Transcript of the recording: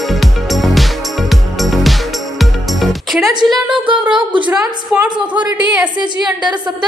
ખેડા જિલ્લાનું ગૌરવ, Gujarat sports authority SAG under 17.